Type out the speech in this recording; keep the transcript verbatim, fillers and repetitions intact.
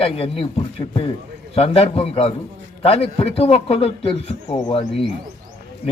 అవన్నీ ఇప్పుడు చెప్పే సందర్భం కాదు, కానీ ప్రతి ఒక్కళ్ళు తెలుసుకోవాలి.